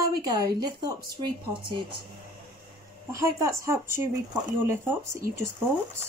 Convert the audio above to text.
There we go, Lithops repotted. I hope that's helped you repot your Lithops that you've just bought.